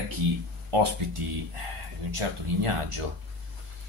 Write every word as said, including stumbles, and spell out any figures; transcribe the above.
Ospiti di un certo lignaggio.